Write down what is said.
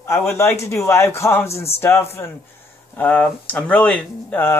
I would like to do live comms and stuff, and I'm really